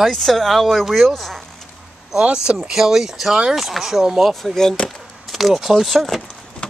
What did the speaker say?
Nice set of alloy wheels. Awesome Kelly tires. We'll show them off again a little closer.